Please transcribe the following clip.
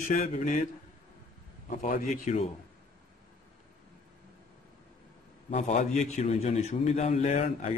ببینید، من فقط یکی رو اینجا نشون می‌دم، learn.